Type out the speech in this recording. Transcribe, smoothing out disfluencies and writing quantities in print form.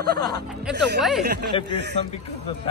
If the what? If your son becomes a